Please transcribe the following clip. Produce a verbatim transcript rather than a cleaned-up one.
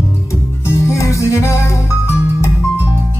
Here's the.